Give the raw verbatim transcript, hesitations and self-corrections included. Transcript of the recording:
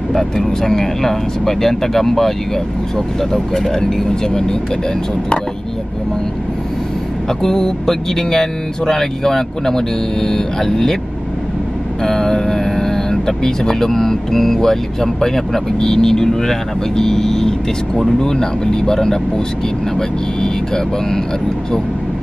Tak teruk sangat lah, sebab dia hantar gambar je kat aku. So aku tak tahu keadaan dia macam mana. Keadaan suatu hari ni aku memang, aku pergi dengan seorang lagi kawan aku, nama dia Alip. Uh, tapi sebelum tunggu Alip sampai ni, aku nak pergi ni dulu lah. Nak pergi Tesco dulu, nak beli barang dapur sikit, nak bagi kat Abang Aru. So.